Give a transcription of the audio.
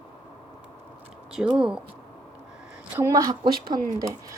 쭉. 정말 갖고 싶었는데.